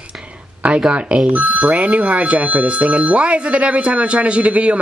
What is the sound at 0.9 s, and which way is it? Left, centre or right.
Speech, right.